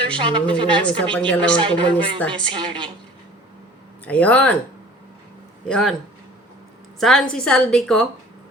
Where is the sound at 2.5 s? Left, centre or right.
Centre.